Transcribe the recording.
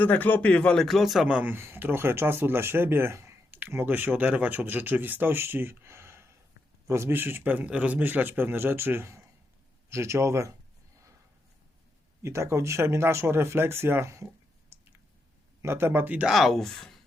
Na klopie i walę kloca, mam trochę czasu dla siebie. Mogę się oderwać od rzeczywistości, rozmyślać pewne rzeczy życiowe. I taką dzisiaj mi naszła refleksja na temat ideałów.